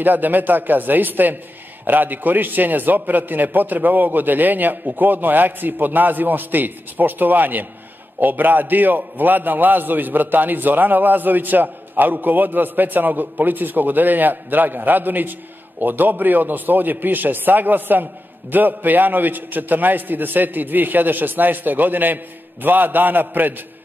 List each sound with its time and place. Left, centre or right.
0.0 s a man's voice: right